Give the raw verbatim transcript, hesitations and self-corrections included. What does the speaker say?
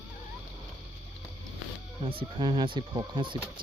ห้าสิบห้า ห้าสิบหก ห้าสิบ